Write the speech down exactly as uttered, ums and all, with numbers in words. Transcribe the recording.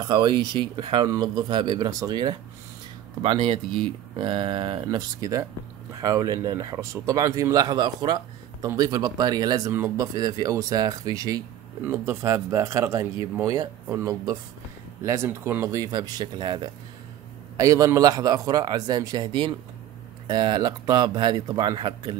أو أي شيء، نحاول ننظفها بإبرة صغيرة. طبعا هي تجي آه نفس كذا، نحاول أن نحرصه. طبعا في ملاحظة أخرى، تنظيف البطارية لازم ننظف إذا في أوساخ في شيء ننظفها بخرقة، نجيب موية وننظف، لازم تكون نظيفة بالشكل هذا. أيضا ملاحظة أخرى أعزائي المشاهدين، آه الأقطاب هذه طبعا حق.